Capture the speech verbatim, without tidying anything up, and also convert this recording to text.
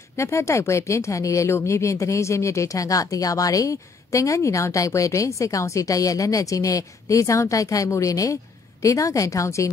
နှစ်ဖက်တိုက်ပွဲပြင်းထန်နေတယ်လို့ မြေပြင်သတင်းရင်းမြစ်တွေထံကသိရပါတယ်။ သင်္ကန်းညီနောင်တိုက်ပွဲတွင် စစ်ကောင်စီတပ်ရဲ့လက်နက်ကြီးနဲ့လေကြောင်းတိုက်ခိုက်မှုတွေနဲ့ ဒေသခံထောင်ချီ